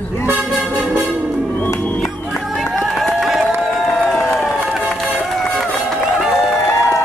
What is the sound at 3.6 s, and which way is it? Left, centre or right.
Crowd, centre.